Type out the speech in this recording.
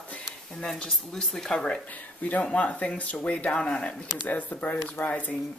And then just loosely cover it. We don't want things to weigh down on it because as the bread is rising,